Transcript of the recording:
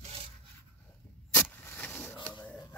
Get on that.